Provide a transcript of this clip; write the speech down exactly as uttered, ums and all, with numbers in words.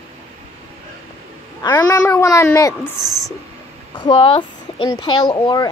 I remember when I met Cloth in Pale Ore.